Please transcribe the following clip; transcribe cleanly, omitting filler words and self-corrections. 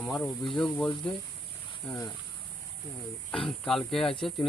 আমার অভিযোগ বলতে কালকে আছে।